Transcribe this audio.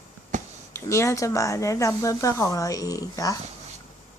ทีนี้เราจะมาแนะนำเพื่อนๆของเราเองนะ